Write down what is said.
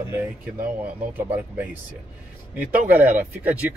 Também, que não trabalha com BRC. Então, galera, fica a dica.